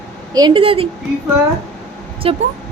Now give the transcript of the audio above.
ఏంటిది అది? T for చెప్పు.